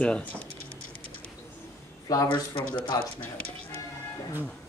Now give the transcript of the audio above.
Yeah. Flowers from the Taj Mahal.